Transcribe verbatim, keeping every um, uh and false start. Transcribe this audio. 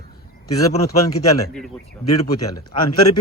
तिचं पण उत्पादन किती आलं? दीड पोती. दीड पोती आलं. आंतरपीक.